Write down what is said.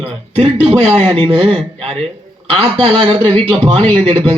திருட்டு போயாயா நீனு? யாரு? ஆத்தா எல்லா நேரத்துல வீட்டுல பானையில இருந்து எடுப்பேங்க.